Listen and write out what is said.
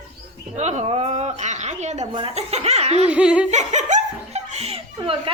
ઓહો, આ કેવા દબણા.